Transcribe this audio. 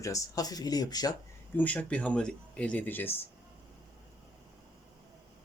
Hafif ele yapışan yumuşak bir hamur elde edeceğiz.